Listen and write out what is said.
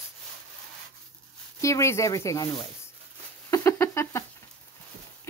He reads everything anyways.